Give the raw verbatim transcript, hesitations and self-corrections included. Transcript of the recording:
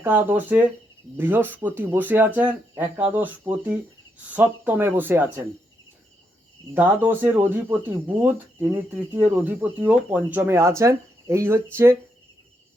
একাদশে বৃহস্পতি বসে আছেন, একাদশপতি সপ্তমে বসে আছেন। দ্বাদশের অধিপতি বুধ, তিনি তৃতীয়ের অধিপতিও পঞ্চমে আছেন। এই হচ্ছে।